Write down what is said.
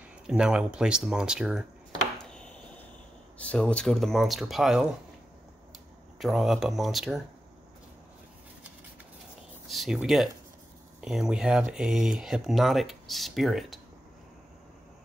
And now I will place the monster. So let's go to the monster pile, draw up a monster, see what we get. And we have a Hypnotic Spirit.